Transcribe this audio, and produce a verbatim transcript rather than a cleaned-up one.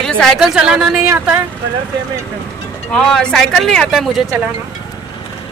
मुझे साइकिल चलाना नहीं आता है। कलर सेम है एकदम। हाँ, साइकिल नहीं आता है मुझे चलाना।